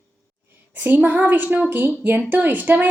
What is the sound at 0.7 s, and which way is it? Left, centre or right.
A woman's voice, right.